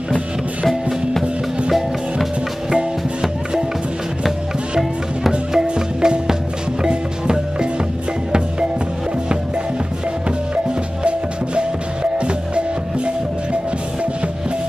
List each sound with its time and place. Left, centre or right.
2.7 s music: centre
5.5 s music: centre
5.9 s music: right
11.1 s music: right